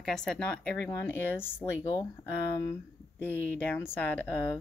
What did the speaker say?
Like I said, not everyone is legal. The downside of